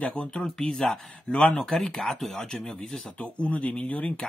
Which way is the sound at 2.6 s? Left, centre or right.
Left.